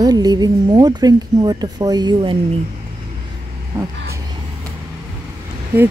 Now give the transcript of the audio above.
Leaving more drinking water for you and me. Okay.